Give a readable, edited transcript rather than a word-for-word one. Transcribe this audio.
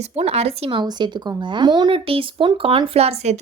Spoon அரிசி மாவு சேர்த்துக்கோங்க. 3 டீஸ்பூன் கார்ன்ஃப்ளவர் சேர்த்து.